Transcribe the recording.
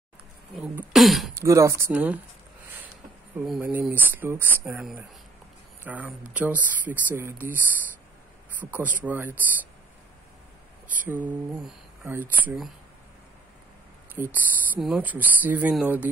Good afternoon. My name is Lux, and I've just fixed this Focusrite 2i2. It's not receiving audio.